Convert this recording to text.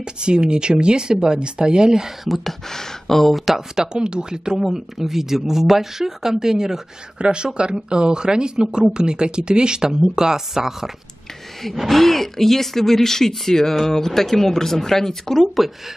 Эффективнее, чем если бы они стояли вот в таком двухлитровом виде. В больших контейнерах хорошо хранить, ну, крупные какие-то вещи, там мука, сахар. И если вы решите вот таким образом хранить крупы,